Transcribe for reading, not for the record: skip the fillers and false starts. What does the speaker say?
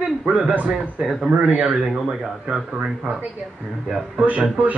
Where the best man stands. I'm ruining everything. Oh my god. Got the ring pop. Thank you. Yeah. Push it, push.